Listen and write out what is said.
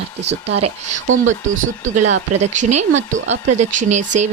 ಪ್ರಾರ್ಥಿಸುತ್ತಾರೆ. 9 ಸುತ್ತುಗಳ ಪ್ರದಕ್ಷಿಣೆ ಮತ್ತು ಅಪ್ರದಕ್ಷಿಣೆ ಸೇವೆ.